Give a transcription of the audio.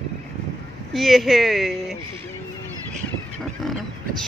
Yehey.